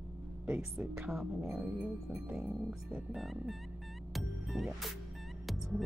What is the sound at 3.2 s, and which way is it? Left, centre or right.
Music, centre.